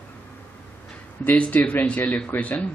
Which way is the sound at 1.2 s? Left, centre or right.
Left.